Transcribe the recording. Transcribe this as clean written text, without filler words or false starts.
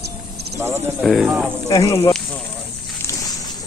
এই। এক নম্বর।